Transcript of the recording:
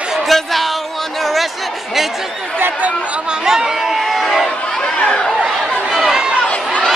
'Cause I don't want to rush it. And just to set the my mama.